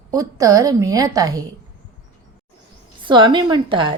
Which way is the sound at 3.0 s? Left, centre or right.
Centre.